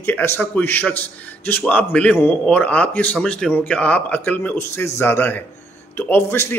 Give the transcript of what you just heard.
कि ऐसा कोई शख्स जिसको आप मिले हों और आप ये समझते हो कि आप अकल में उससे ज़्यादा हैं, तो ऑब्वियसली।